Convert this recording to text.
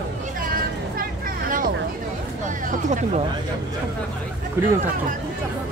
타투 같은 거야. 그리는 타투.